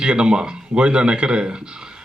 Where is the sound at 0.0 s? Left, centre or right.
Right.